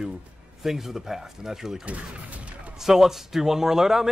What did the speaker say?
Things of the past, and that's really cool to me. So let's do one more loadout.